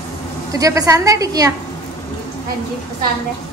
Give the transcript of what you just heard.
तुझे पसंद है टिक्कियाँ? हाँ जी पसंद है।